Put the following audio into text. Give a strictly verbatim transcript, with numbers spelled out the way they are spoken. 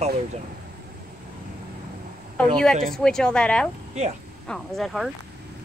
Colors on it. You know Oh, you have to switch all that out? Yeah. Oh, is that hard?